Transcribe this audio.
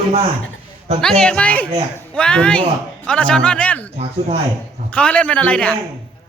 มาตั้งแต่ นางเอกไหม ฉากแรก ว้าย จนฮอด อรชรนวดเล่น ฉากสุดท้าย เขาให้เล่นเป็นอะไรเนี่ย แรง